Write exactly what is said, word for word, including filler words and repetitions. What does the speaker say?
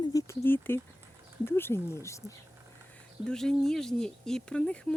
Квіти дуже ніжні, дуже ніжні, і про них